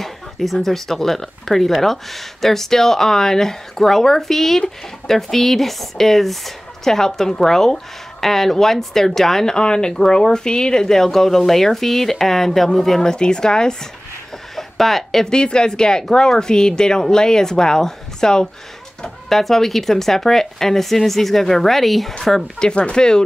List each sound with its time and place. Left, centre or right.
0.0 s speech: centre
9.6 s speech: centre
14.5 s a sound: centre
15.3 s speech: left
19.2 s speech: centre
22.2 s speech: centre